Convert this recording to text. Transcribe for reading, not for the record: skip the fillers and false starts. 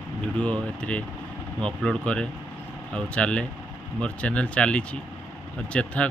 Video ଏଥିରେ ମୁଁ upload କରେ ଆଉ ଚାଲେ। ମୋର ଚ୍ୟାନେଲ୍ ଚାଲିଛି ଆଉ ଯଥା।